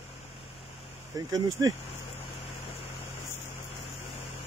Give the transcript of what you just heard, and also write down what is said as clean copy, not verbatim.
Tänker nusni.